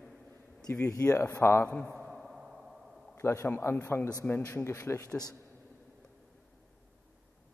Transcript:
Die wir hier erfahren, gleich am Anfang des Menschengeschlechtes.